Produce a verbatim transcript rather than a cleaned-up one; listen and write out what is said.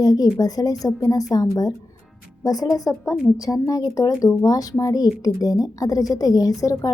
ಬಸಳೆ ಸೊಪ್ಪಿನ ಸಾಂಬಾರು. ಬಸಳೆ ಸೊಪ್ಪನ್ನು ಚೆನ್ನಾಗಿ ತೊಳೆದು ವಾಶ್ ಮಾಡಿ ಇಟ್ಟಿದ್ದೇನೆ. ಅದರ ಜೊತೆಗೆ ಹೆಸರು ಕಾಳು.